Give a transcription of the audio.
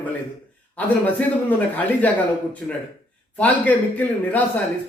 ఇవ్వలేదు. అతను మసీదు ముందున్న ఖాళీ జాగాలో కూర్చున్నాడు. ఫాల్కే మిక్కిలి నిరాశ.